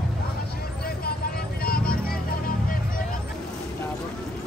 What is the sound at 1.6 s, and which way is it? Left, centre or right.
Vehicle, left.